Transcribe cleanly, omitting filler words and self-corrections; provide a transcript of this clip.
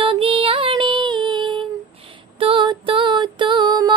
ଯୋଗିଆଣୀ, ତୁ ତୁ ତୁ।